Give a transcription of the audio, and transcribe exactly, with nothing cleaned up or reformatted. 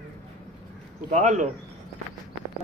उतार लो।